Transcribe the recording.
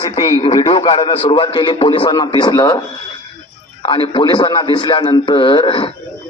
ती व्हिडिओ काढायला सुरुवात केली. पोलिसांना दिसलं आणि पोलिसांना दिसल्यानंतर.